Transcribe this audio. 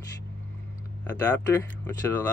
Adapter, which it allows.